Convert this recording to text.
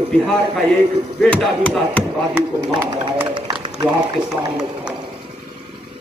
बिहार का एक बेटा भी उस आतंकवादी को मार रहा है जो आपके सामने खड़ा है।